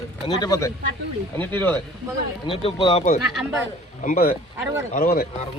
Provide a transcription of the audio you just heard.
510, 520, 530, 40, 50, 60.